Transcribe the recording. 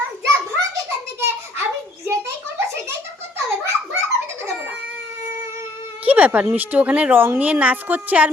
যা ভাগ এখান থেকে, আমি যেটাই করবো সেটাই তো করতে হবে। ভাগ ভাগ, আমি তোকে দেবো না। কি ব্যাপার, মিষ্টু ওখানে রং নিয়ে নাচ করছে আর।